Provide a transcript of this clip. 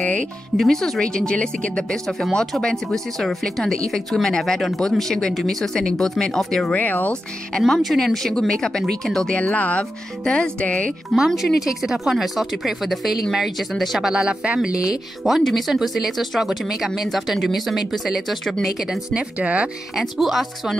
Ndumiso's rage and jealousy get the best of him, while Toba and Sibusiso reflect on the effects women have had on both Mshengu and Ndumiso, sending both men off their rails. And Mamchunu and Mshengu make up and rekindle their love. Thursday, Mamchunu takes it upon herself to pray for the failing marriages in the Shabalala family, while Ndumiso and Puseletso struggle to make amends after Ndumiso made Puseletso strip naked and sniffed her. And Sbu asks for